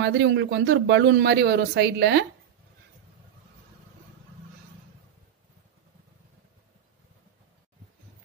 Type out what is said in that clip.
மாதிரி உங்களுக்கு வந்து ஒரு பலூன் மாதிரி வரும் சைடில்.